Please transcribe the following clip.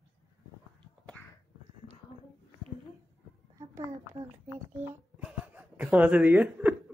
कहाँ से दिए?